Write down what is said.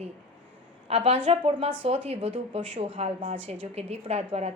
આ પાંજરાપોળમાં 100થી વધુ પશુઓ હાલમાં છે. જો કે દીપડા દ્વારા.